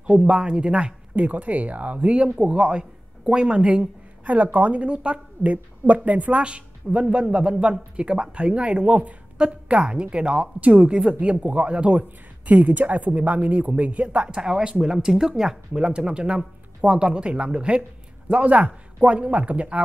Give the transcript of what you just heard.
Home bar như thế này để có thể ghi âm cuộc gọi, quay màn hình hay là có những cái nút tắt để bật đèn flash, vân vân và vân vân, thì các bạn thấy ngay đúng không? Tất cả những cái đó trừ cái việc ghi âm cuộc gọi ra thôi thì cái chiếc iPhone 13 mini của mình hiện tại chạy iOS 15 chính thức nha, 15.5.5 hoàn toàn có thể làm được hết. Rõ ràng qua những bản cập nhật.